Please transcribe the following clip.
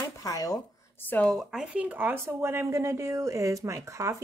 Pile. So I think also what I'm gonna do is my coffee.